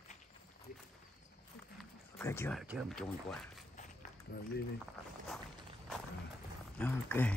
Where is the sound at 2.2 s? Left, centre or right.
Centre.